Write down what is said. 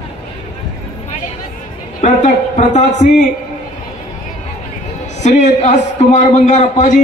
Pratap Singh, Shri S Kumar Bangarappa ji.